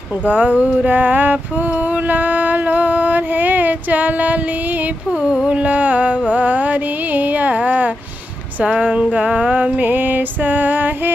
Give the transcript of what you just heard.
गौरा फूल लोढ़े चलली फूलवरिया, संग में सहे।